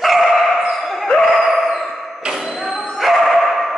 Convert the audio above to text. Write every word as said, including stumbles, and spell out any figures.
Over here.